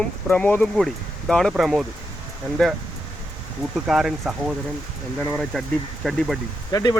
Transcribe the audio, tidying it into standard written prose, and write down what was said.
പ്രമോദും കൂടി. ഇതാണ് പ്രമോദ്, എന്റെ കൂട്ടുകാരൻ, സഹോദരൻ, എന്താണ് പറയുക, ചഡ്ഡി പടി.